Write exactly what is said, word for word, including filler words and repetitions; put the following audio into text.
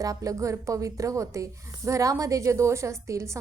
तर आपलं घर पवित्र होते. घरामध्ये जे दोष असतील.